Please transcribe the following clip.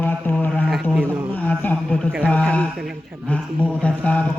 วะโต อะระหะโต พี่น้อง สัมมาสัมพุทธัสสะ กำลังทำ นะโมตัสสะ ภะ